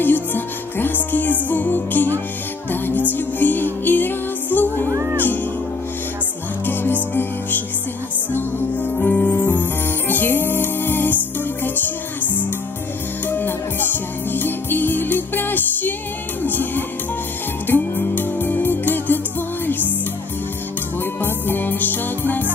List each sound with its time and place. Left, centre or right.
0.0 s music: left
6.7 s music: left
13.2 s music: left
21.0 s music: left